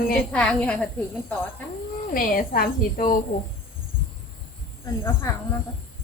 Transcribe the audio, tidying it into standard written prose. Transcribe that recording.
เป็นทางอยู่หันถือมันต่อตั้ง แม่สามสี่โตผู้ อันเอาผ้าออกมาก่อน